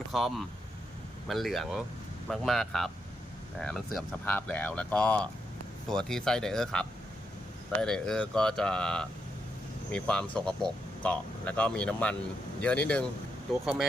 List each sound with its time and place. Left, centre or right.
0.1 s speech: centre